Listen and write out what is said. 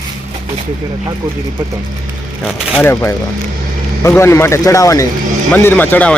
પછી ઠાકોરજીની પતંગ. હા, અરે ભાઈ વાહ, ભગવાન માટે ચડાવવાની, મંદિરમાં ચડાવવાની.